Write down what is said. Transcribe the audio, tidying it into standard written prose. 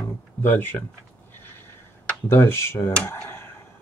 Дальше. Дальше.